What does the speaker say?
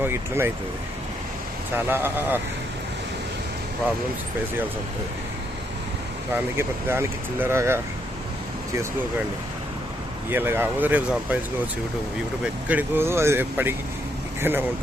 ఇట్లనే అవుతుంది. చాలా ప్రాబ్లమ్స్ ఫేస్ చేయాల్సి ఉంటుంది. సో అందుకే ప్రతిదానికి చిల్లరగా చేసుకోకండి. ఇవాళ కాకపోతే రేపు సంపాదించుకోవచ్చు. యూట్యూబ్ ఎక్కడికి పోదు, అది ఎప్పటికీ ఇక్కడనే ఉంటుంది.